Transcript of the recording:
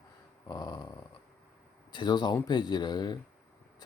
제조사 홈페이지를.